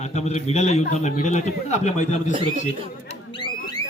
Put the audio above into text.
आता मात्र मिडलला येऊन थांबला. मिडलला तो पुन्हा आपल्या मैदानामध्ये सुरक्षित.